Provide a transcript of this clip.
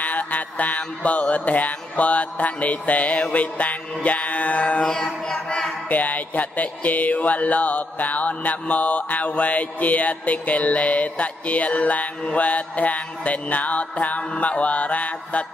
អតាមពុទ្ធាំពុទ្ធនិសេវិតាំងយាកេចតិជីវលោកោនមោអវេជាតិកិលេសជាលੰវធាំតិណោធម្មវរស។